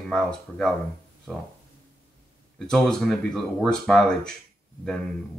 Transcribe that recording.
Miles per gallon. So it's always going to be the worse mileage than